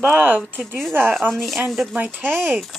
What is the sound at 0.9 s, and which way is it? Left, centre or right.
Speech, right.